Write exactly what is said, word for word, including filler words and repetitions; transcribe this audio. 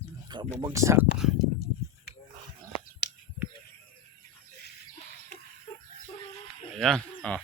Kababagsak. Ayan. Oh.